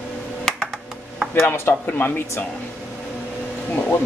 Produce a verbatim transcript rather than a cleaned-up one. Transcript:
Then I'm gonna start putting my meats on. What